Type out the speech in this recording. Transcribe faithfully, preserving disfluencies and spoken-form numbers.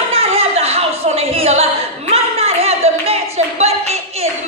Not have the house on the hill. I might not have the mansion, but it is.